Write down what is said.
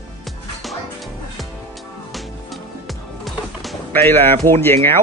Đây là full vàng áo.